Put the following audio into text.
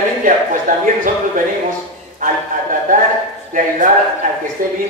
Limpia, pues también nosotros venimos a tratar de ayudar al que esté limpio.